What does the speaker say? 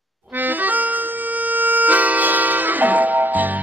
(no speech)